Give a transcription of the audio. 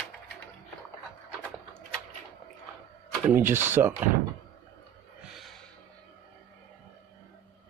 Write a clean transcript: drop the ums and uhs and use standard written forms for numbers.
Let me just.